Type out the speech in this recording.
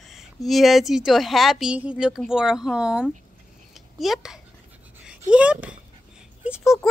Yes, he's so happy. He's looking for a home. Yep. Yep. He's full.